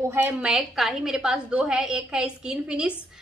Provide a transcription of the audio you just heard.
वो है मैक का ही, मेरे पास दो है, एक है स्किन फिनिश।